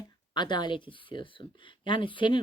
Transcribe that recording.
Adalet istiyorsun. Yani senin